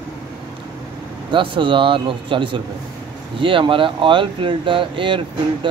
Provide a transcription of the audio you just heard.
10,940 रुपये। ये हमारा oil filter, air filter.